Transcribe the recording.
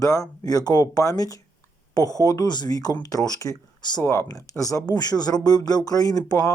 В якого пам'ять по ходу з віком трошки слабне. Забув, що зробив для України погано.